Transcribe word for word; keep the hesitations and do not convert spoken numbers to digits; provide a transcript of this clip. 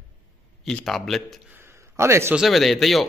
il tablet. Adesso, se vedete, io